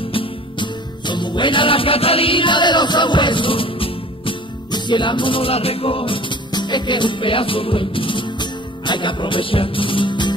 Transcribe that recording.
Son muy buenas las Catalinas de los sabuesos, y si el amo no la recoge, es que es un pedazo dueño, hay que aprovechar.